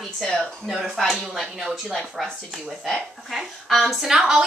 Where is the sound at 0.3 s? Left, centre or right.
Centre.